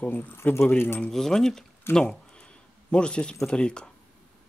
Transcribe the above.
Он в любое время он зазвонит, но может сесть батарейка.